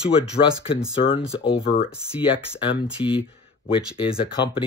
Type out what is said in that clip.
To address concerns over CXMT, which is a company